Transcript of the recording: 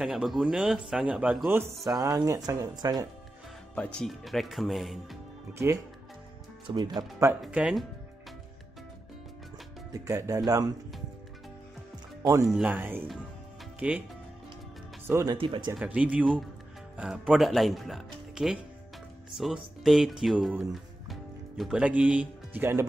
Sangat berguna, sangat bagus, sangat sangat sangat pakcik recommend. Okey. So boleh dapatkan dekat dalam online. Okey. So nanti pakcik akan review produk lain pula. Okey. So stay tune. Jumpa lagi. Jika anda